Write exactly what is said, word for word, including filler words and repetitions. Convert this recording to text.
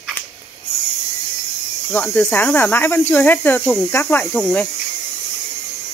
Dọn từ sáng giờ mãi vẫn chưa hết thùng, các loại thùng này.